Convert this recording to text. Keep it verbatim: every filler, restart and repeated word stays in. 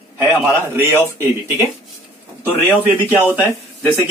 है हमारा रे of A B, ठीक है। तो रे of A B क्या होता है, जैसे कि।